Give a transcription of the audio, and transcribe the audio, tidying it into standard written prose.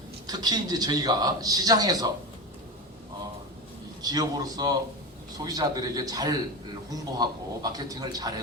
특히 이제 저희가 시장에서 기업으로서 소비자들에게 잘 홍보하고 마케팅을 잘해서.